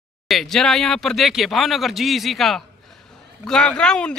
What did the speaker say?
जरा यहाँ पर देखिए भावनगर जीईसी का ग्राउंड।